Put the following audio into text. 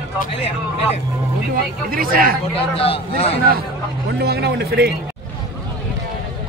ஒன்று வாங்கினா ஒன்று ஃப்ரீ.